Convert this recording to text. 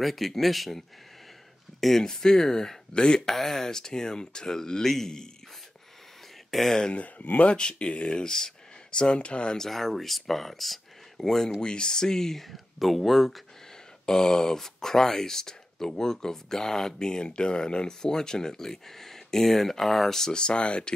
Recognition, in fear, they asked him to leave. And much is sometimes our response when we see the work of Christ, the work of God being done. Unfortunately, in our society,